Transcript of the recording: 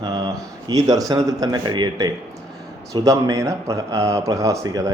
ഈ ദർശനത്തിൽ തന്നെ കഴിയട്ടെ. ശ്രുതമ്മേന പ്രഹാസിക.